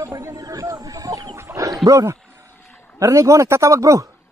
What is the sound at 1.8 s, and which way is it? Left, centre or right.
Speech, right.